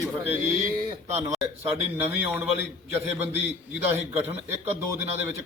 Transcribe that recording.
فتح جی۔ دھنواد۔ ساڈی نویں آؤن والی جتھے بندی، جیہدا اسیں گٹھن 1-2 دناں دے وچ۔